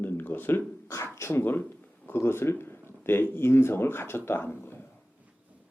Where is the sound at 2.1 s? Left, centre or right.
Left.